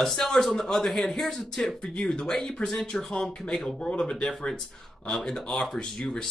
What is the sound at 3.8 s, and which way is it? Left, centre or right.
A man's voice, centre.